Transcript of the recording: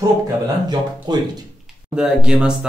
Probka bilan yopib qo'ydik. Gemostaz.